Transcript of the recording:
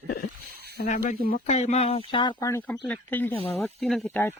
અને આ બાજુ મકાઈમાં ચાર પાણી કમ્પ્લીટ થઈ ગયા, પણ વધતી નથી, ટાઈટ.